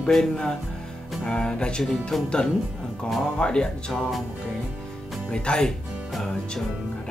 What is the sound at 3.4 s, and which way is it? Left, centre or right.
Speech, centre.